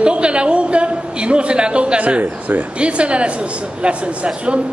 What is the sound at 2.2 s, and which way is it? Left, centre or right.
Speech, right.